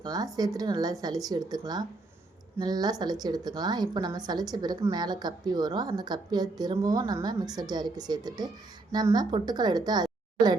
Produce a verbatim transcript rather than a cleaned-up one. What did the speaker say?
சேர்த்துட்டு நல்லா சலிச்சு எடுத்துக்கலாம். நல்லா சலிச்சு எடுத்துக்கலாம். இப்போ நம்ம சலிச்ச பிறகு மேலே கப்பி வரும். அந்த கப்பியை திரும்பவும் நம்ம மிக்சர் ஜாருக்கு சேர்த்துட்டு நம்ம பொட்டுக்கடலை எடுத்து.